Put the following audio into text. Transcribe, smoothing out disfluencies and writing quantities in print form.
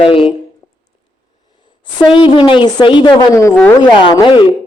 செய்வினை செய்தவன் ஓயாமல்.